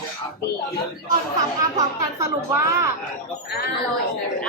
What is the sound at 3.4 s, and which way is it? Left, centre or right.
Speech, left.